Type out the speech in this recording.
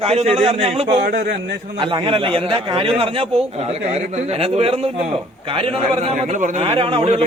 കാര്യം എന്നുള്ളത് അറിഞ്ഞാൽ ഞങ്ങൾ പോകും. ഒരു അന്വേഷണം. അല്ല, അങ്ങനല്ല, എന്താ കാര്യം എന്ന് അറിഞ്ഞാൽ പോവും. അതിനകത്ത് വേറൊന്നും ഇല്ലല്ലോ. കാര്യം എന്താന്ന് പറഞ്ഞാൽ മതി. ആരാണ് അവിടെയുള്ള?